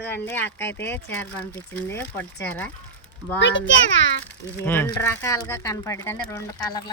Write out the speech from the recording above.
అండి అక్క అయితే చీర పంపించింది, పొట్టి చీర బాగుంది. ఇది రెండు రకాలుగా కనపడుతుంది, రెండు కలర్లు.